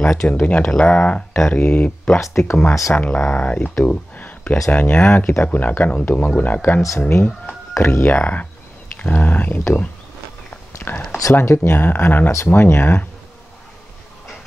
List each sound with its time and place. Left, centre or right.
0.0 s speech: centre
2.1 s speech: left
2.9 s speech: left
3.8 s a sound: left
4.6 s speech: left
7.0 s speech: left
8.0 s speech: left
10.5 s whispering: left
11.3 s speech: left